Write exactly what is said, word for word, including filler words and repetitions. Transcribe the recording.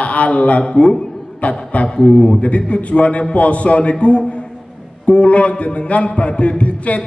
La'allakum tattaqun. Jadi tujuannya poso niku kula jenengan badhe.